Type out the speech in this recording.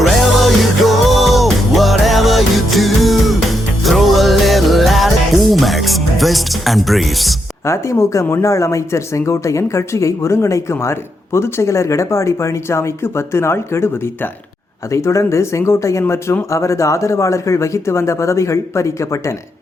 Wherever you go, whatever you do, throw a little at it. Omax, Vest and Briefs. AIADMK முன்னாள் அமைச்சர் செங்கோட்டையன் கட்சியை ஒருங்கிணைக்குமாறு பொதுச் செயலர் எடப்பாடி பழனிசாமிக்கு 10 நாள் கெடு விதித்தார். அதைத் தொடர்ந்து செங்கோட்டையன் மற்றும் அவரது ஆதரவாளர்கள் வகித்து வந்த பதவிகள் பறிக்கப்பட்டன.